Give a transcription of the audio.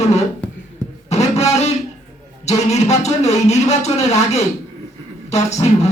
হলো ফেব্রুয়ারির যে নির্বাচন, এই নির্বাচনের আগেই তফসিল।